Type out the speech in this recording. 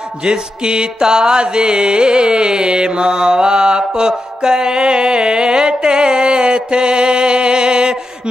जिसकी ताज़ीम आप करते थे।